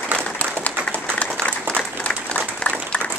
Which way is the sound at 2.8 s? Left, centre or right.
Left.